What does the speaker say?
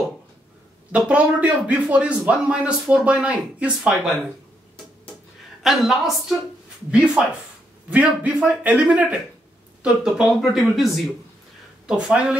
The probability of B4 is 1 minus 4 by 9 is 5 by 9. And last B5, we have B5 eliminated, so the probability will be 0. So finally